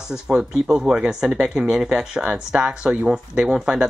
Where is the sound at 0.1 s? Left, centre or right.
Centre.